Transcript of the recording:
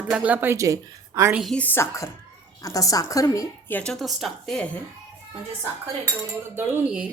लागला पाहिजे. आणि ही साखर, आता साखर मी याच्यातच टाकते आहे, म्हणजे साखर याच्याबरोबर दळून येईल.